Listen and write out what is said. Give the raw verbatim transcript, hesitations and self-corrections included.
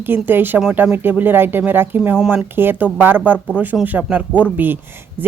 কিন্তু এই সময়টা আমি টেবিলের আইটেমে রাখি। মেহমান খেয়ে তো বারবার প্রশংসা আপনার করবি যে।